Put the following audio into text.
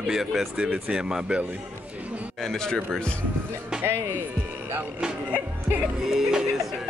Be a festivity in my belly. And the strippers. Hey. Yes, sir.